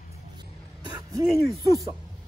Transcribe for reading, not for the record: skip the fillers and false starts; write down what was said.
W imieniu Jezusa!